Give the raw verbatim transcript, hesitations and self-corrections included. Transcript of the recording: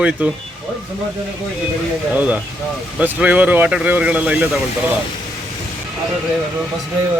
ಹೋಯ್ತು. ಹೋಯ್ತು, ಸುಮಾರು ಜನಕ್ಕೆ ಹೋಯ್ತು ಬೆಳಿಗ್ಗೆ. ಹೌದಾ? Bus driver, auto ಡ್ರೈವರ್ಗಳೆಲ್ಲ ಇಲ್ಲೇ ತಗೊಳ್ತಾರಲ್ಲ? Auto driver, bus driver.